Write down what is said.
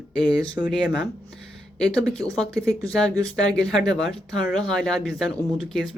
Söyleyemem. Tabii ki ufak tefek güzel göstergeler de var. Tanrı hala bizden umudu kesmiyor.